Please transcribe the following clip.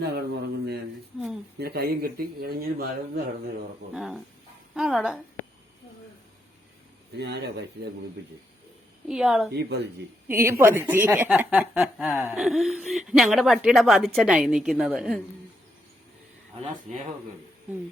കിടന്നുറങ്ങുന്നേ? ഇങ്ങനെ കൈയും കെട്ടി ഇങ്ങനെ മലർന്ന് കിടന്നൊരു ഉറക്കം. ആണോടാ? പിന്നെ ആരാ പറ്റിനെ കുളിപ്പിച്ച്? ഇയാള്. ഈ പതിച്ച്. ഈ പതിച്ചി ഞങ്ങളുടെ പട്ടിയുടെ പതിച്ചനായി നിൽക്കുന്നത്. അതാ സ്നേഹമൊക്കെ ഉണ്ട്.